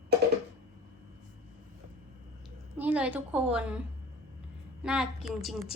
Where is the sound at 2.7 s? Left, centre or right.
Centre.